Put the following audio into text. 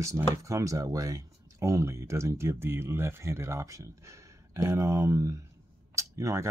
This knife comes that way only. It doesn't give the left-handed option. And you know, I got